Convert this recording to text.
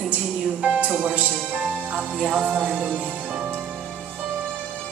Continue to worship the Alpha and Omega.